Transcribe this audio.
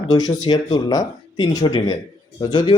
276 না 300 ডিমের। যদিও।